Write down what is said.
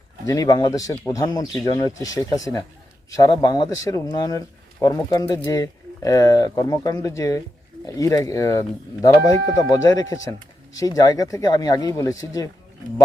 যিনি বাংলাদেশের প্রধানমন্ত্রী জননেত্রী শেখ হাসিনা সারা বাংলাদেশের উন্নয়নের কর্মকাণ্ডে যে ধারাবাহিকতা বজায় রেখেছেন, সেই জায়গা থেকে আমি আগেই বলেছি যে।